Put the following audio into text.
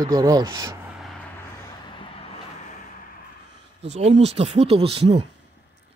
The garage. There's almost a foot of snow.